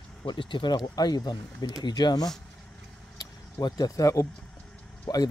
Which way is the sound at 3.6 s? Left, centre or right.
Left.